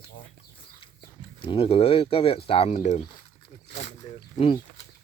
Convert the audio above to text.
นี่ก็เลยก็เวะสามเหมือนเดิม เหมือนเดิม อืม